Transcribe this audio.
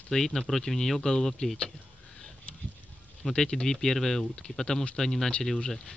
Стоит напротив нее головоплечье. Вот эти две первые утки, потому что они начали уже